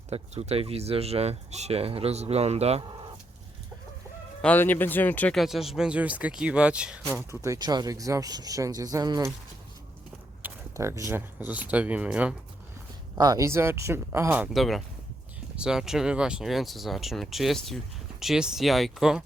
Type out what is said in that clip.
Tak tutaj widzę, że się rozgląda. Ale nie będziemy czekać, aż będzie wyskakiwać. O, tutaj Czarek zawsze wszędzie ze mną. Także zostawimy ją. A, i zobaczymy. Aha, dobra. Zobaczymy właśnie, wiem co zobaczymy. Czy jest jajko.